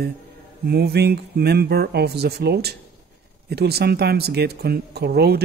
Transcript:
Moving member of the float, it will sometimes get corroded.